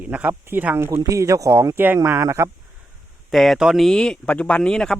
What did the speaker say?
นะครับ ที่ทางคุณพี่เจ้าของแจ้งมานะครับ แต่ตอนนี้ปัจจุบันนี้นะครับ